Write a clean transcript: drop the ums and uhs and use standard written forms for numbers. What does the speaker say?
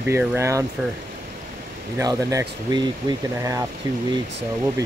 Be around for, you know, the next week, week and a half, 2 weeks. So we'll be